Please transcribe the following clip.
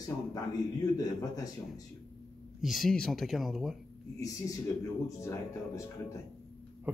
Dans les lieux de votation, monsieur. Ici, ils sont à quel endroit? Ici, c'est le bureau du directeur de scrutin.